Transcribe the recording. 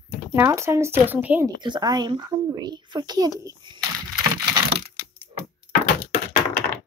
Now it's time to steal some candy because I am hungry for candy.